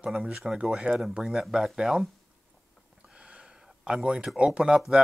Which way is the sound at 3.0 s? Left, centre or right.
Centre.